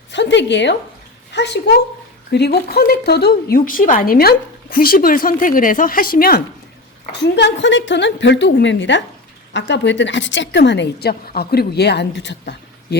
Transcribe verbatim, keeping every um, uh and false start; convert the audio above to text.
선택이에요. 하시고 그리고 커넥터도 육십 아니면 구십을 선택을 해서 하시면 중간 커넥터는 별도 구매입니다. 아까 보였던 아주 쬐끄만 애 있죠? 아, 그리고 얘 안 붙였다. 얘.